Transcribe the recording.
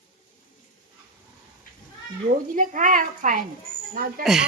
বউ দিলে খায় আর খায় না। লালটা।